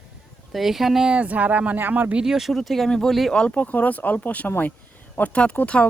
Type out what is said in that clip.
তো এখানে যারা মানে আমার ভিডিও শুরু থেকে আমি বলি অল্প খরচ অল্প সময়, অর্থাৎ কোথাও।